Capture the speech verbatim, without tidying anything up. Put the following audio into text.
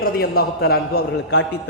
ரலியல்லாஹு தஆலா அன்ஹு அவர்கள் காட்டி.